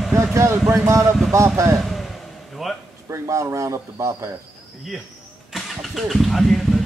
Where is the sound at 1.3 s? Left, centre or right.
Right.